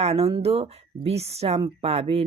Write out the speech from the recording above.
আনন্দ বিশ্রাম পাবে।